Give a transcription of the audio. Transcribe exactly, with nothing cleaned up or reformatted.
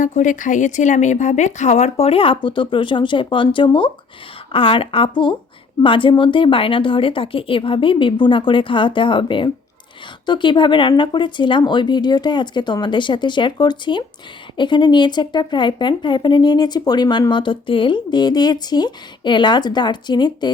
করে খাইয়েছিলাম এভাবে। খাওয়ার পরে আপু তো প্রশংসায় পঞ্চমুখ, আর আপু মাঝে মধ্যেই বায়না ধরে তাকে এভাবেই বিফ ভুনা করে খাওয়াতে হবে। তো কিভাবে রান্না করেছিলাম ওই ভিডিওটাই আজকে তোমাদের সাথে শেয়ার করছি। এখানে নিয়েছি একটা fry pan, fry প্যানে নিয়ে নিয়েছি পরিমাণ মতো তেল, দিয়ে দিয়েছি এলাচ, দারচিনি,।